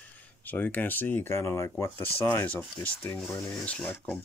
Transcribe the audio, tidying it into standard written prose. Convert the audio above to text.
So you can see kind of like what the size of this thing really is, like.